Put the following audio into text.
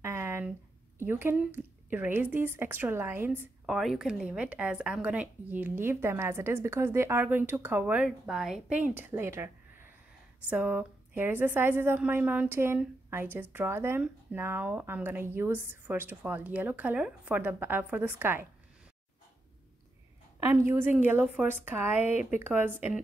And you can erase these extra lines or you can leave it, as I'm gonna leave them as it is because they are going to covered by paint later. So here is the sizes of my mountain. I just draw them. Now I'm gonna use first of all yellow color for the sky. I'm using yellow for sky because in